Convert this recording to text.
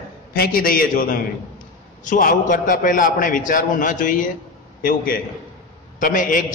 ફેંકી દઈએ છો તમે. શું આવું કરતા પહેલાં આપણે વિચારવું ન જોઈએ? એવું કે તમે એક.